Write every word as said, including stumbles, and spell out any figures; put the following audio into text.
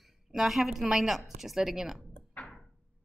Now I have it in my notes, just letting you know.